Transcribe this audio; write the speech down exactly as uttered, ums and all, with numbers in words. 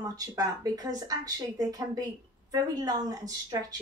Much about, because actually they can be very long and stretchy.